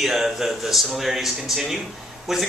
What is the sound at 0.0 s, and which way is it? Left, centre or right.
Speech, centre.